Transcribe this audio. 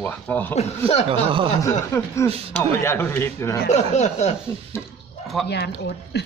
วกบ่ เฮาก็ย้านมันผิดอยู่นะ ย้านอด